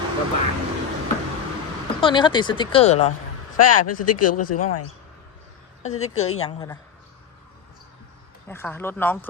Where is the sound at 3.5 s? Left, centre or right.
Left.